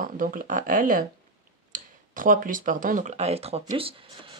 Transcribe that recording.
Donc Al 3 plus, pardon, donc Al 3 plus.